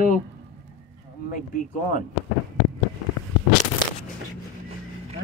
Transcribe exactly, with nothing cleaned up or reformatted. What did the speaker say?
May be gone.